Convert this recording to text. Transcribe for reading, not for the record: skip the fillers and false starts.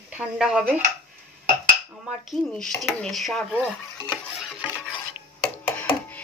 ঠান্ডা হবে। আমার কি মিষ্টির নেশা গো।